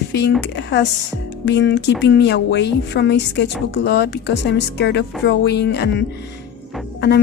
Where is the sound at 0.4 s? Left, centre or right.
Left.